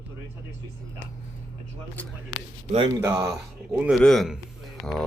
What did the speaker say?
문화입니다. 오늘은